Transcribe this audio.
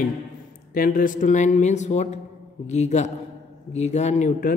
10 raise to 9 means what? Giga newton.